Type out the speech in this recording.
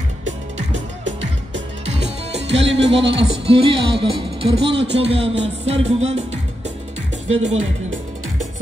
Gelî mêvana ez gorî abim qurbana çavê me ser govend ji vê divaleke.